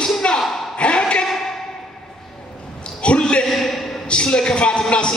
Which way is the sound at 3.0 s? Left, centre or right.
Left.